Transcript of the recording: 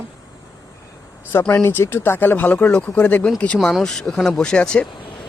So আপনারা নিচে একটু তাকালে ভালো করে লক্ষ্য করে দেখবেন কিছু মানুষ ওখানে বসে আছে।